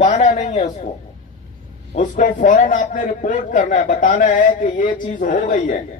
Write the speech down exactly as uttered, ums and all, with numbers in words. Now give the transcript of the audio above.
छुपाना नहीं है उसको, उसको फौरन आपने रिपोर्ट करना है, बताना है कि ये चीज हो गई है।